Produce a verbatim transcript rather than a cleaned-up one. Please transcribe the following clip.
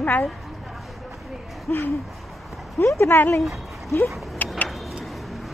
ម៉ៅចំណែនលីង។